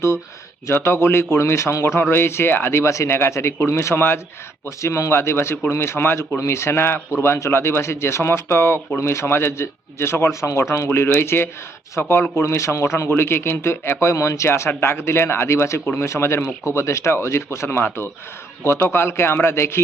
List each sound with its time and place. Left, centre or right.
0.7 s a man's voice: left
10.8 s a man's voice: left